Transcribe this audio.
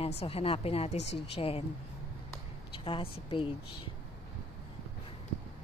So, hanapin natin si Jen. Tsaka si Paige.